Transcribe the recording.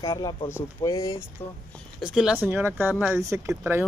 Carla, por supuesto. Es que la señora Carla dice que trae